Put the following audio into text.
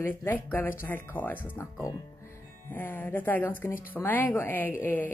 Litt vekk, og jeg vet ikke helt hva jeg skal snakke om. Dette er ganske nytt for meg, og jeg er